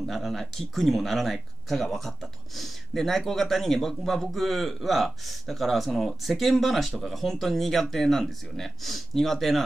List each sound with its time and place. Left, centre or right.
0.0 s speech: centre